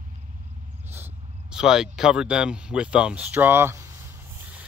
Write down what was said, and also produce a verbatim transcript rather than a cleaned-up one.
So I covered them with um, straw.